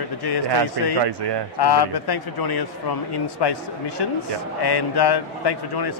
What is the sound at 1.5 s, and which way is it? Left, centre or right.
Speech, left.